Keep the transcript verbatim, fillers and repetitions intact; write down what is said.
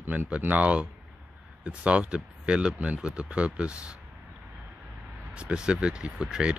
But now it's self-development with the purpose specifically for trading.